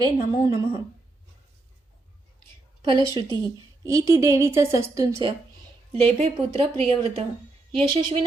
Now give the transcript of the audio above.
नमो नमः. फलश्रुतिः. इति देवीचा सस्तुंस्य लेभे पुत्र प्रियव्रत. यशस्विन.